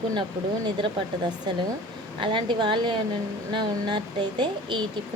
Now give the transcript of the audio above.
ఉన్నప్పుడు నిద్ర పట్టదు అస్సలు. అలాంటి వాళ్ళు ఏమైనా ఉన్నట్టయితే ఈ టిప్.